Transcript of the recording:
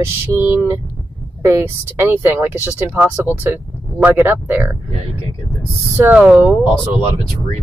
Machine-based anything. Like, it's just impossible to lug it up there. Yeah, you can't get there. So... Also, a lot of it's